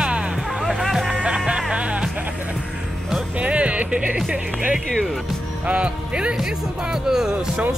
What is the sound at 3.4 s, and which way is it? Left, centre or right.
Music, right.